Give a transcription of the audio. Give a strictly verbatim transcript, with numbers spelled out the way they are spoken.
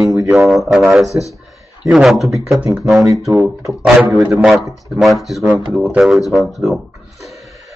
With your own analysis. You want to be cutting, no need to, to argue with the market. The market is going to do whatever it's going to do.